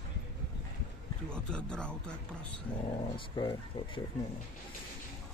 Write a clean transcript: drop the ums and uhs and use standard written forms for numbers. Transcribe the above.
Ty vole, to je drahota jak prase. No, dneska je to všechno. No.